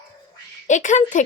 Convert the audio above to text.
এখান থেকে।